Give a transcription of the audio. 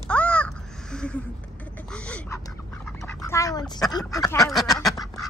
Oh! Kai wants to eat the camera.